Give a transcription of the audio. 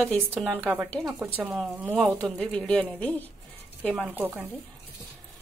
తీస్తున్నాను కాబట్టి నాకు కొంచెము మూవ్ అవుతుంది వీడియో అనేది, ఏమనుకోకండి.